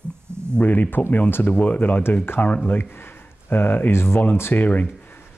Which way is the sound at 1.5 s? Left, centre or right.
Left.